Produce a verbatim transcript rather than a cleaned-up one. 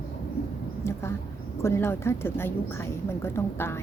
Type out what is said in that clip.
นะคะ คนเราถ้าถึงอายุไขมันก็ต้องตาย